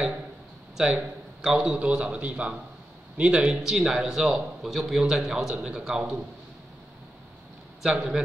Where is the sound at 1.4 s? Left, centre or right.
Centre.